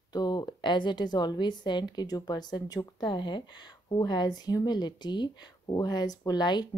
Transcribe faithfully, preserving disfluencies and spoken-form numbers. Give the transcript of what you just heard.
तो as it is always said कि जो पर्सन झुकता है, who has humility, who has polite.